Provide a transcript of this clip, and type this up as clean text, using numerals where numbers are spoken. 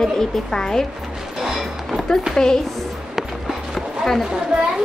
85. Toothpaste. Kano to?